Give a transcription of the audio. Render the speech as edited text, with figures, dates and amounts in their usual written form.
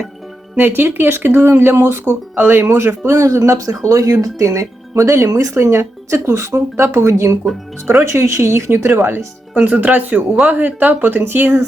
Не тільки є шкідливим для мозку, але й може вплинути на психологію дитини, моделі мислення, цикл сну та поведінку, скорочуючи їхню тривалість, концентрацію уваги та потенційне.